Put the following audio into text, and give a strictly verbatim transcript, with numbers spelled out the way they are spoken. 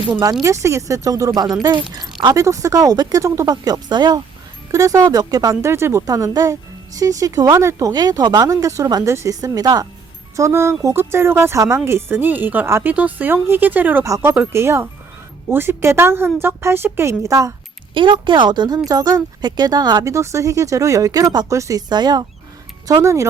기본 만 개씩 있을 정도로 많은데 아비도스가 오백 개 정도밖에 없어요. 그래서 몇 개 만들지 못하는데 신시 교환을 통해 더 많은 개수로 만들 수 있습니다. 저는 고급 재료가 사만 개 있으니 이걸 아비도스용 희귀 재료로 바꿔볼게요. 오십 개당 흔적 팔십 개입니다. 이렇게 얻은 흔적은 백 개당 아비도스 희귀 재료 열 개로 바꿀 수 있어요. 저는 이렇게